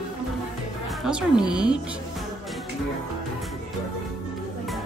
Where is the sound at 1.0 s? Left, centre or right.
Centre.